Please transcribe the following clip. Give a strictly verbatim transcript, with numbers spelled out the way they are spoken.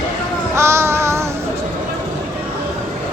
아.